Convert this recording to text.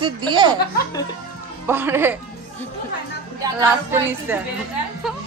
দিয়ে পরে লাস্টে নিচ্ছে।